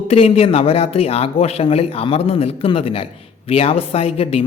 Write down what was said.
ഉത്തരേന്ത്യ നവരാത്രി ആഘോഷങ്ങളിൽ അമർന്നു നിൽക്കുന്നതിനാൽ വ്യാവസായിക.